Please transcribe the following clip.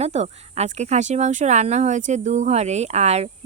তো আজকে খাসির মাংস রান্না হয়েছে দু ঘরেই, আর।